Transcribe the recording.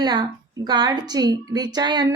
गार्डची रिचा यांना.